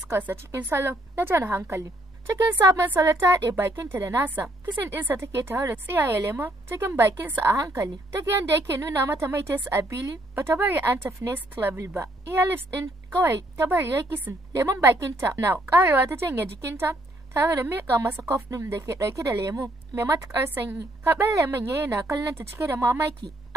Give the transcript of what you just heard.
Fuskarsa cikin salo na jan hankali. Cikin sabon salo ta haɗe bakinta da nasa, kissing ɗinsa take tare da tsiyaye lemon cikin bakinsa a hankali. Duk yadda yake nuna mata maitarsa a fili, bata bari an tafi next level ba. Iya lips ɗin kawai ta bari ya kissing. Lemon bakinta na ƙarewa ta janye jikinta tare da miƙa masa cup ɗin da ke ɗauke da lemu mai matuƙar sanyi. Karɓar lemon ya yana kallon ta cike da mamaki.